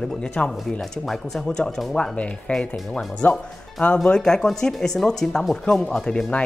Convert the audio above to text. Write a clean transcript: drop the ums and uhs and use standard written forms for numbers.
Lấy bộ nhớ trong, bởi vì là chiếc máy cũng sẽ hỗ trợ cho các bạn về khe thẻ nhớ ngoài mở rộng. Với cái con chip Exynos 9810 ở thời điểm này.